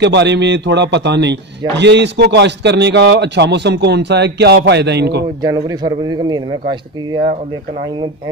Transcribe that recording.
के बारे में थोड़ा पता नहीं, ये इसको काश्त करने का अच्छा मौसम कौन सा है, क्या फ़ायदा है इनको? जनवरी फरवरी के महीने में काश्त की है और लेकिन।